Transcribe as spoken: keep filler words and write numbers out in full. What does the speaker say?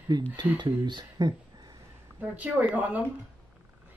Feeding tutus. They're chewing on them.